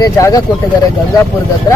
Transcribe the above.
ಜಾಗ ಕೊಟ್ಟಿದ್ದಾರೆ ಗಂಗಾಪುರದ ಹತ್ರ.